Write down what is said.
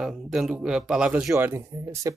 dando palavras de ordem.